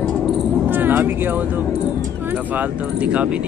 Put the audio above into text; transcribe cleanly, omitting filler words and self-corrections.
चला भी गया वो तो रफाल तो दिखा भी नहीं।